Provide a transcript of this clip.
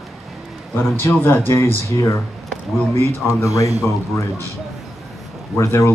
But until that day is here, we'll meet on the Rainbow Bridge, where there will